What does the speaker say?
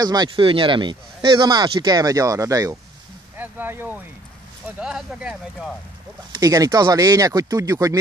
Ez már egy főnyeremény. Nézd, a másik elmegy arra, de jó. Ez már jó így. Oda, hát meg elmegy arra. Igen, itt az a lényeg, hogy tudjuk, hogy mi.